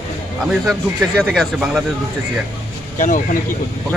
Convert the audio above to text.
আমি স্যার দুপচাঁচিয়া থেকে আসছি, বাংলাদেশ দুপচাঁচিয়া। কেন, ওখানে কি করতে? ওখানে।